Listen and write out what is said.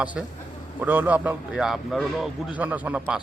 আছে, ওটা হলো আপনার হলো গুটি সন্না সন্না 5।